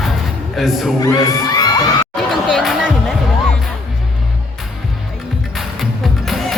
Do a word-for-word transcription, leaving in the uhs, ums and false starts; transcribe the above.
S O S. ที่กางเกงมันน่าเห็นไหมสีแดงๆอ่ะ